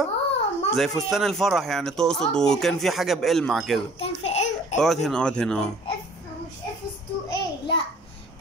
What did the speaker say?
آه ماما. زي فستان الفرح يعني تقصد، وكان في حاجة بقلمع كده. كان في اقعد هنا، اقعد هنا. F مش F 2 A، لا.